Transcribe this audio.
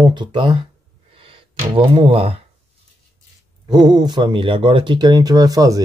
Pronto, tá? Então vamos lá. Família, agora o que que a gente vai fazer?